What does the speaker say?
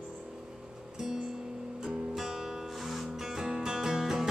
(no speech)